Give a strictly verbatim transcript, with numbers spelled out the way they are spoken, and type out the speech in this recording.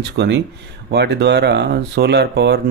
కొని వాటి ద్వారా సోలార్ పవర్.